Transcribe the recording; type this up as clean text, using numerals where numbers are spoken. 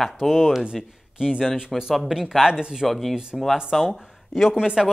14, 15 anos, a gente começou a brincar desses joguinhos de simulação e eu comecei a